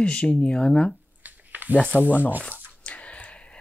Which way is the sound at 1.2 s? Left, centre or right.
Right.